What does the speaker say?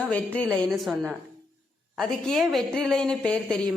வெற்றிலைன்னு சொன்னான். அதுக்கு ஏன் வெற்றிலைன்னு பேர் தெரியுமா?